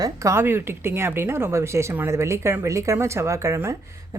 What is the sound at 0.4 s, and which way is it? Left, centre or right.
A woman's voice, right.